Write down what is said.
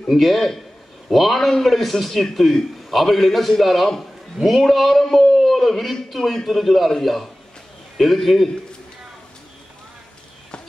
இங்கே வானங்களை சிருஷ்டித்து அவைகள் என்ன செய்தாராம்? கூடாரம் போல விரித்து வைத்திருக்கிறார் ஐயா. எதுக்கு?